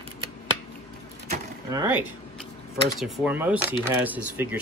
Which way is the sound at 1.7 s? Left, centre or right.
Centre.